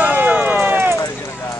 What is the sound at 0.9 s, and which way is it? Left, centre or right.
Clip-clop, left.